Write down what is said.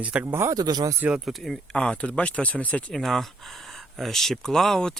Так багато, дуже вона сиділа тут. Тут, бачите, ось вони сидять і на Sheep Cloud,